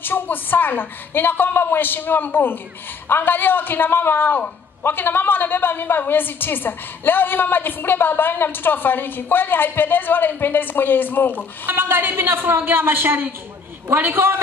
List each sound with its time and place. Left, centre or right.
0.0 s a woman's voice: left
11.6 s a woman's voice: right